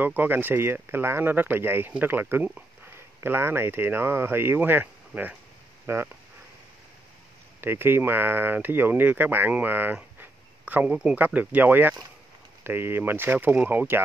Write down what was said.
Có canxi á, cái lá nó rất là dày, rất là cứng. Cái lá này thì nó hơi yếu ha. Nè, đó. Thì khi mà thí dụ như các bạn mà không có cung cấp được vôi á thì mình sẽ phun hỗ trợ.